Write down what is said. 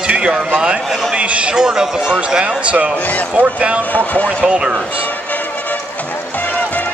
2-yard line. It'll be short of the first down, so fourth down for Corinth Holders.